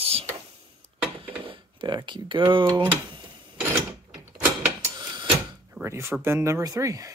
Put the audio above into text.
Back you go. Ready for bend number 3.